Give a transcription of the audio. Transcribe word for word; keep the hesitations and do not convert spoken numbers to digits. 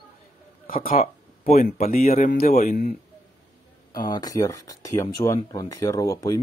Kha kha point pali a rem deuh a in thliar thiam chuan rawn thliar ro a pawi.